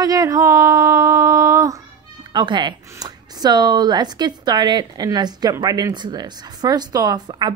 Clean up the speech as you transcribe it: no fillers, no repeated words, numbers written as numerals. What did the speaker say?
Target haul. Okay, so let's get started and let's jump right into this. First off, I